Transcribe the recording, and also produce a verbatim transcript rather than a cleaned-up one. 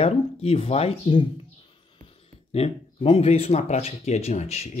E vai um, né? Vamos ver isso na prática aqui adiante.